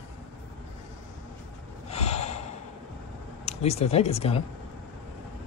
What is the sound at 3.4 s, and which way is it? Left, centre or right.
Speech, centre.